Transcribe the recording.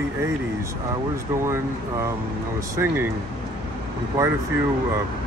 The 80s, I was singing on quite a few